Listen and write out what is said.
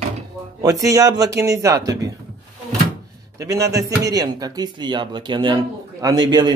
Оці яблуки нельзя тобі. Тобі треба Симиренка, кислі яблуки, а не білий.